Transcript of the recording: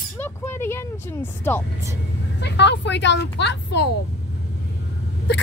Look where the engine stopped. It's like halfway down the platform.